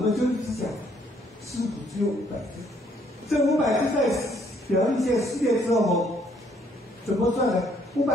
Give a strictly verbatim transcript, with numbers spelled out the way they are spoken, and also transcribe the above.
我们就是讲，师傅只有五百字，这五百字在苗栗县四年之后，怎么算呢？五百。